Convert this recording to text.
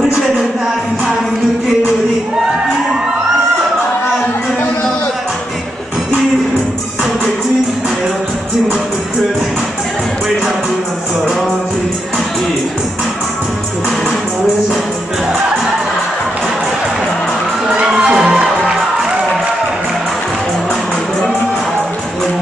이제는 나를 향해 느낄 우리 왜 자꾸 낯설어지.